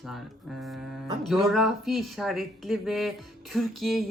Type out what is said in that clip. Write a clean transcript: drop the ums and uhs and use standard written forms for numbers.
Ama Coğrafi işaretli ve Türkiye.